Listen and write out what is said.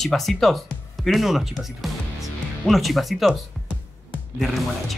Chipacitos, pero no unos chipacitos comunes, unos chipacitos de remolacha.